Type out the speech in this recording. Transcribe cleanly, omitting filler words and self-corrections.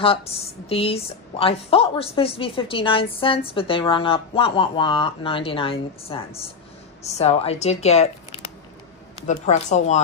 Cups, these I thought were supposed to be 59 cents, but they rung up, wah, wah, wah, 99 cents. So I did get the pretzel one.